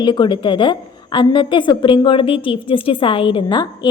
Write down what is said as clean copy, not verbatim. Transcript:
കൊടുത്തത് അന്നത്തെ സുപ്രീം കോടതി ചീഫ് ജസ്റ്റിസ് ആയിരുന്ന